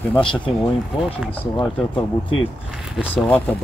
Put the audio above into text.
ומה שאתם רואים פה, שזו בשורה יותר תרבותית, בשורת.